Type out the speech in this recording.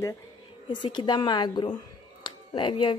Esse aqui da Magro. Leve a